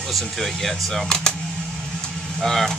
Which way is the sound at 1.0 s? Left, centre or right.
Centre.